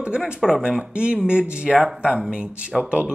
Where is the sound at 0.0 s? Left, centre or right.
Centre.